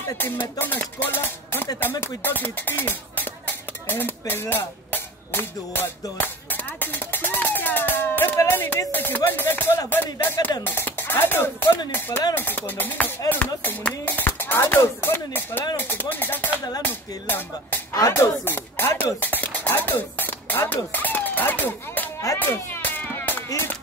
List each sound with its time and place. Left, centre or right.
0.2 s speech: left
6.1 s music: left
8.5 s speech: left
17.9 s speech: left
22.4 s music: left